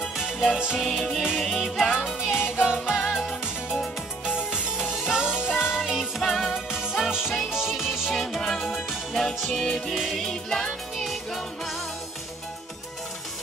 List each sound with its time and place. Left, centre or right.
0.2 s music: centre
3.3 s music: centre
4.5 s music: centre
5.8 s music: centre
8.1 s music: centre
11.1 s music: centre